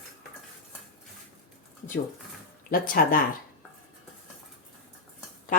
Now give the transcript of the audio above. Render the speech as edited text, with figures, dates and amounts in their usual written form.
જો, લચ્છાદાર.